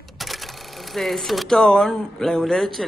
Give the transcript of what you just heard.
זה סרטון ליום הולדת של